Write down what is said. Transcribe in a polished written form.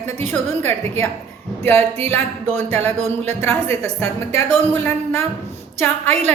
ती शोधून काढते की त्याला दोन मुलं त्रास देत असतात. मग त्या दोन मुलांना च्या आईला.